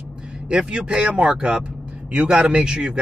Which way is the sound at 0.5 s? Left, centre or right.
Centre.